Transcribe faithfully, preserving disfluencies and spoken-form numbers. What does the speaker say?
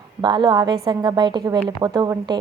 బాలు ఆవేశంగా బయటికి వెళ్ళిపోతూ ఉంటే.